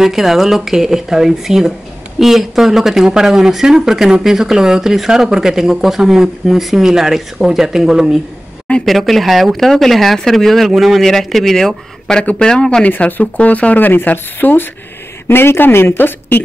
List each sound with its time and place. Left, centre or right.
0.0 s speech: centre
8.8 s speech: centre; by 13.7 s left
13.7 s speech: left